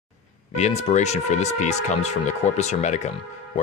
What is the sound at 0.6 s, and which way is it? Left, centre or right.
Speech, left.